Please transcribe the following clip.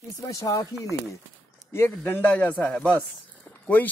इसमें शाख ही नहीं है, ये एक डंडा जैसा है बस, कोई।